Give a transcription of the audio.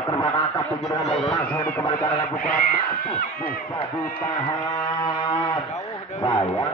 Ke depan, angkat tinggi dengan baik, langsung dikembalikan dengan pukulan, masih bisa ditahan. Sayang.